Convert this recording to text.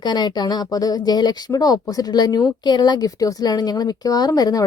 ായിട്ടാണ്. അപ്പോൾ അത് ജയലക്ഷ്മിയുടെ ഓപ്പോസിറ്റുള്ള new Kerala gift ഹൗസിലാണ് ഞങ്ങൾ മിക്കവാറും വരുന്നത്.